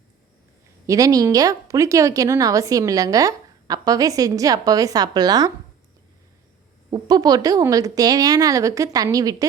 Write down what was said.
இதை நீங்கள் புளிக்க வைக்கணும்னு அவசியம் இல்லைங்க. அப்போவே செஞ்சு அப்போவே சாப்பிட்லாம். உப்பு போட்டு உங்களுக்கு தேவையான அளவுக்கு தண்ணி விட்டு.